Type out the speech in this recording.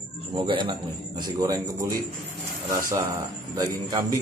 Semoga enak nih nasi goreng kebuli rasa daging kambing.